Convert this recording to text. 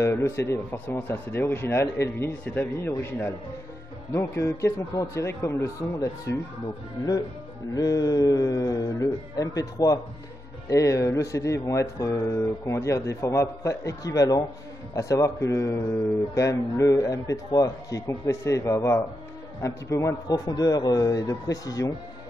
Le CD, forcément c'est un CD original et le vinyle c'est un vinyle original. Donc qu'est-ce qu'on peut en tirer comme leçon là-dessus? Donc le MP3 et le CD vont être comment dire, des formats à peu près équivalents, à savoir que quand même le MP3 qui est compressé va avoir un petit peu moins de profondeur et de précision.